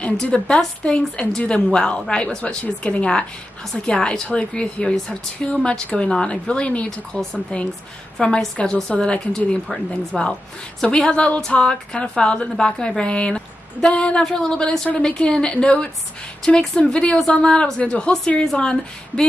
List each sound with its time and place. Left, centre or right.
0.2 s a woman's voice: centre